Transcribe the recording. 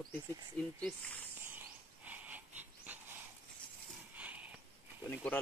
46 inches. Kunin ko.